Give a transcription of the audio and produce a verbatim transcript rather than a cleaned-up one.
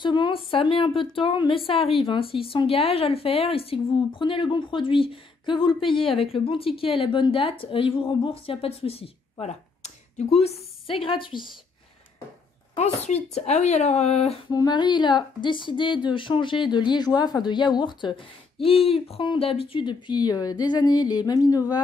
Ça met un peu de temps, mais ça arrive. Hein. S'il s'engage à le faire, et si vous prenez le bon produit, que vous le payez avec le bon ticket à la bonne date, euh, il vous rembourse, il n'y a pas de souci. Voilà. Du coup, c'est gratuit. Ensuite, ah oui, alors, euh, mon mari, il a décidé de changer de liégeois, enfin de yaourt. Il prend d'habitude depuis euh, des années les Maminova.